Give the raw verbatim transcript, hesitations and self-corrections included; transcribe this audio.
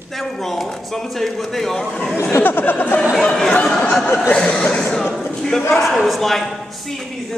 They were wrong, so I'm gonna tell you what they are. So, the first one was like, see if he's in.